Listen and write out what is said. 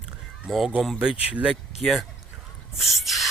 Mogą być lekkie.